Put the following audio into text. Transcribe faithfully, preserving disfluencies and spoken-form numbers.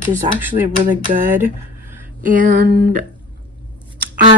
Which is actually really good. And I